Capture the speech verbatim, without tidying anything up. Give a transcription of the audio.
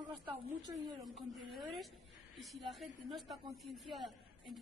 Gastado mucho dinero en contenedores y si la gente no está concienciada en.